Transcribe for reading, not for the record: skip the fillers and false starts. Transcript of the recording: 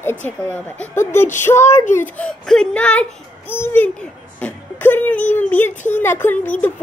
It took a little bit. But the Chargers couldn't even beat a team that couldn't beat the